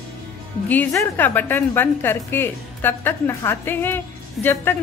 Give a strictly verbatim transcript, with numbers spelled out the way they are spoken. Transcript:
Geyser का button बंद करके तब तक नहाते हैं जब तक।